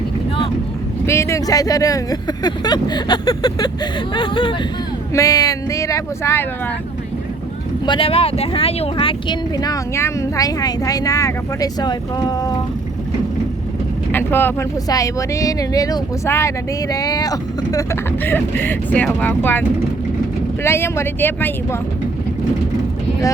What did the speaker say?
พี่น้อง ปีหนึ่งใช้เธอหนึ่ง โอ้ยเบิดมือ แมนดีได้ผู้ชายแบบว่าบ่ได้ว่าแต่หาอยู่หากินพี่น้องย่ำไทยไห่ไทยหน้าก็พอได้ซอยพอ อันพ่อเพิ่นผู้ใส่บ่ดีนี่ได้ลูกผู้ชายน่ะดีแล้ว เสียวว่าควันแล้วยังบ่ได้เจ็บมาอีกบ่?